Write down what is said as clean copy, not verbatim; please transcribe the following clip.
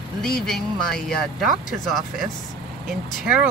Leaving my doctor's office in